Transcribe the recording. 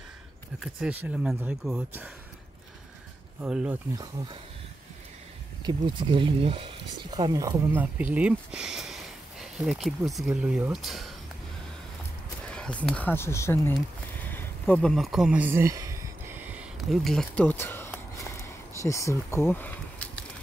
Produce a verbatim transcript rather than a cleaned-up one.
בקצה של המדרגות העולות מרחוב קיבוץ גלויות, סליחה, מרחוב המעפילים לקיבוץ גלויות. הזנחה של שנים. פה במקום הזה היו דלתות שסולקו.